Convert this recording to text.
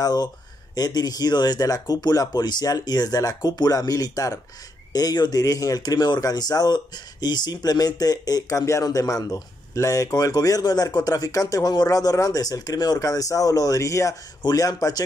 Es dirigido desde la cúpula policial y desde la cúpula militar. Ellos dirigen el crimen organizado y simplemente cambiaron de mando. Con el gobierno del narcotraficante Juan Orlando Hernández, el crimen organizado lo dirigía Julián Pacheco.